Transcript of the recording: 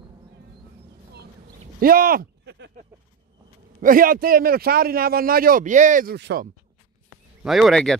Ja! Ja, tényleg még a Sárinál van nagyobb! Jézusom! Na jó reggelt!